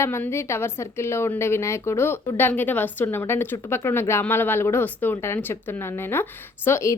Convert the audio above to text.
మంది టవర్ సర్కిల్లో ఉండే వినాయకుడు చూడ్డానికి అయితే వస్తుండమాట. అంటే చుట్టుపక్కల ఉన్న గ్రామాల వాళ్ళు కూడా వస్తూ ఉంటారని చెప్తున్నాను నేను. సో.